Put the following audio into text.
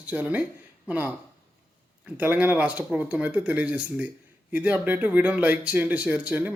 చేయాలని మన తెలంగాణ రాష్ట్ర ప్రభుత్వం అయితే తెలియజేసింది. ఇది అప్డేట్. వీడియోని లైక్ చేయండి, షేర్ చేయండి.